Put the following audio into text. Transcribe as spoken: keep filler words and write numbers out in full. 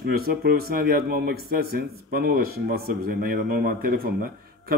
Profesyonel yardım almak isterseniz bana ulaşın WhatsApp üzerinden ya da normal telefonla.